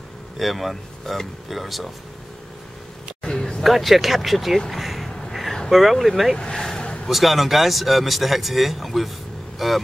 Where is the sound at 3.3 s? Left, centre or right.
Centre.